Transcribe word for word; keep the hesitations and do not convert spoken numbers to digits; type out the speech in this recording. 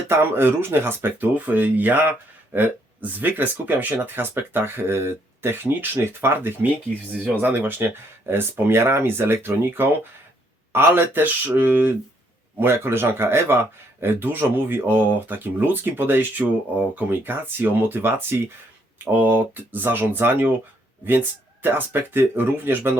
Tam różnych aspektów. Ja e, zwykle skupiam się na tych aspektach e, technicznych, twardych, miękkich, związanych właśnie e, z pomiarami, z elektroniką, ale też y, moja koleżanka Ewa e, dużo mówi o takim ludzkim podejściu, o komunikacji, o motywacji, o t- zarządzaniu, więc te aspekty również będą.